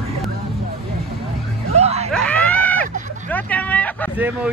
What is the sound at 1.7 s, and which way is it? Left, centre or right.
Screaming, centre.